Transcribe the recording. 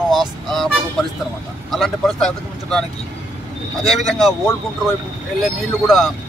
అప్పుడు పరిస్థితి అనమాట. అలాంటి పరిస్థితి అధిగమించడానికి అదేవిధంగా ఓల్డ్ గుంటూరు వైపు వెళ్ళే నీళ్లు కూడా.